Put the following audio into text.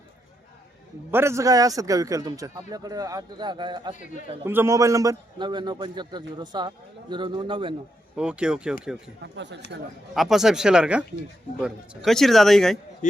बरेच गाय असतात का विकायला तुमच्या? आपल्याकडे 8 ते 10 गाय असतात विकायला. तुमचा mobile number? 9975060999. Okay. Appasaheb Shelar का? बरं. कशी रे दादा ही गाय?